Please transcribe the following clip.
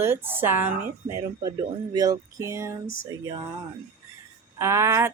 Summit, mayroon pa doon Wilkins, ayan. At